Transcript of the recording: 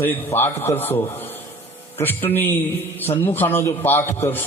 સહિત પાઠ કરશો, કૃષ્ણની સન્મુખાનો જો પાઠ કરશો.